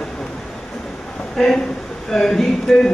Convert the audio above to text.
En li pe.